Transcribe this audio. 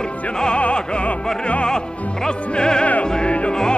Ордена говорят про смелые.